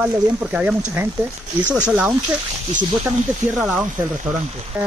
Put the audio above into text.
Bien porque había mucha gente y eso que son las 11 y supuestamente cierra a las 11 el restaurante.